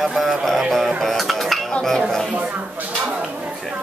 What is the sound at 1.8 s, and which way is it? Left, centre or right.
Dishes, centre.